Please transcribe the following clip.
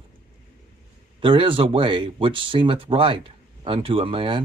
There is a way which seemeth right unto a man,